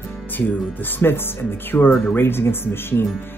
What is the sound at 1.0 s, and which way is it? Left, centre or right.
Speech, left.